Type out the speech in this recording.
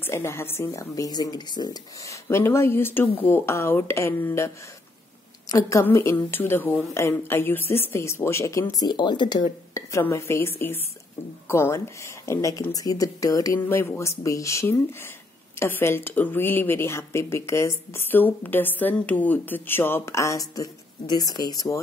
And I have seen amazing results. Whenever I used to go out and come into the home and I use this face wash, I can see all the dirt from my face is gone and I can see the dirt in my wash basin. I felt really very happy because the soap doesn't do the job as this face wash.